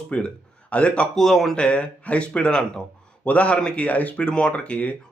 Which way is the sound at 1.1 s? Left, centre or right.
Centre.